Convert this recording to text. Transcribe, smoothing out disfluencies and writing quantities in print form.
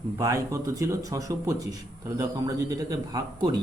By কত ছিল? 625। তাহলে দেখো, আমরা যদি এটাকে ভাগ করি।